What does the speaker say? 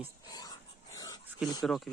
Скільки років?